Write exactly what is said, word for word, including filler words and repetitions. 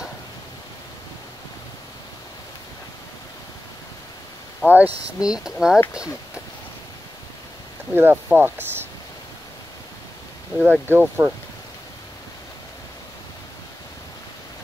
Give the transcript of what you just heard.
I sneak and I peek. Look at that fox. Look at that gopher.